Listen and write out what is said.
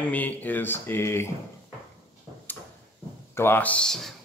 Me is a glass.